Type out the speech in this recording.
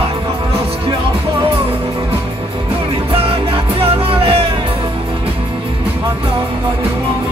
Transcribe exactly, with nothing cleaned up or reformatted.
Con lo schiaffo l'unità nazionale, ma non ogni uomo.